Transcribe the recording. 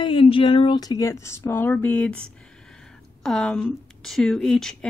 In general to get the smaller beads to each